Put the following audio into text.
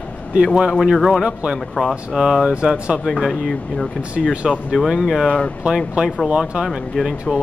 When you're growing up playing lacrosse, is that something that you can see yourself doing, playing for a long time and getting to a